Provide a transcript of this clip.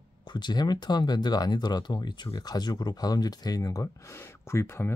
굳이 해밀턴 밴드가 아니더라도 이쪽에 가죽으로 박음질이 되어 있는 걸 구입하면.